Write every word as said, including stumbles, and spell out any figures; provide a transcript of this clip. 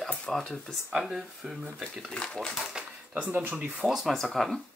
Abwarte, bis alle Filme weggedreht wurden. Das sind dann schon die Force-Meisterkarten.